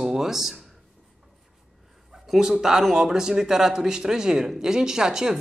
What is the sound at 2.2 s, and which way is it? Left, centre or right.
Speech, centre.